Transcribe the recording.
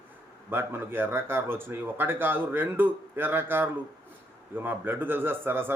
But మనకి ఎర్ర కార్లు వచ్చినాయి. ఒకటి కాదు, రెండు ఎర్ర కార్లు. ఇక మా బ్లడ్ తెలుసా, సరసర.